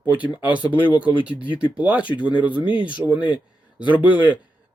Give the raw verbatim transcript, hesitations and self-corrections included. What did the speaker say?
Потім, а особливо, коли ті діти плачуть, вони розуміють, що вони зробили.